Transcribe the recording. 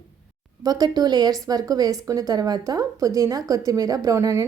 ఒక 2 లేయర్స్ వరకు వేసుకున్న తర్వాత పుదీనా, కొత్తిమీర, బ్రౌన్ ఆనియన్.